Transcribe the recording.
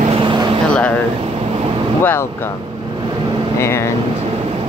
Hello, welcome, and